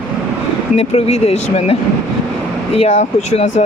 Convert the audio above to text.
Не провідаєш мене. Я хочу назвати.